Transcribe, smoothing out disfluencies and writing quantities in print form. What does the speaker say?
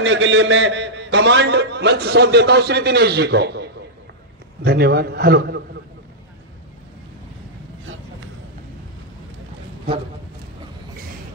के लिए मैं कमांड मंच सौंप देता हूं श्री दिनेश जी को। धन्यवाद। हेलो।